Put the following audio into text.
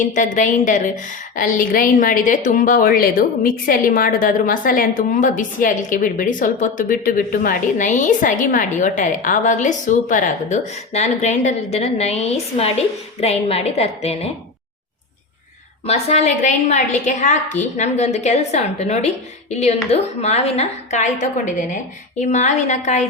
Grinder ಅಲ್ಲಿ grind ಮಾಡಿದರೆ ತುಂಬ ಒಳ್ಳೆಯದು. ಮಿಕ್ಸಿಯಲ್ಲಿ ಮಾಡೋದಾದರೂ ಮಸಾಲೆಯನ್ನು ತುಂಬ ಬಿಸಿಯಾಗಲಿಕ್ಕೆ ಬಿಡಬೇಡಿ, ಸ್ವಲ್ಪ ಹೊತ್ತು ಬಿಟ್ಟು ಬಿಟ್ಟು ಮಾಡಿ, ನೈಸಾಗಿ ಮಾಡಿ ಒಟ್ಟಾರೆ, ಆವಾಗಲೇ ಸೂಪರ್ ಆಗೋದು. ನಾನು ಗ್ರೈಂಡರ್ ಇದನ್ನು ನೈಸ್ ಮಾಡಿ ಗ್ರೈಂಡ್ ಮಾಡಿ ತರ್ತೇನೆ. ಮಸಾಲೆ ಗ್ರೈಂಡ್ ಮಾಡಲಿಕ್ಕೆ ಹಾಕಿ ನಮಗೊಂದು ಕೆಲಸ ಉಂಟು ನೋಡಿ. ಇಲ್ಲಿ ಒಂದು ಮಾವಿನ ಕಾಯಿ ತಗೊಂಡಿದ್ದೇನೆ. ಈ ಮಾವಿನ ಕಾಯಿ.